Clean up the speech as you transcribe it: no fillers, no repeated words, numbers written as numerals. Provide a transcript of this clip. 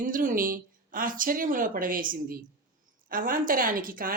ఇంద్రుణ్ణి ఆశ్చర్యంలో పడవేసింది. అవాంతరానికి.